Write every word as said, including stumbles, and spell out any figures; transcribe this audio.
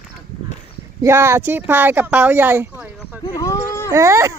ยาอาชีพพายกระเป๋าใหญ่ เอ๊ะ